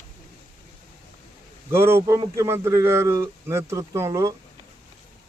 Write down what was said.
గౌరవ ఉప ముఖ్యమంత్రి గారు నేతృత్వంలో.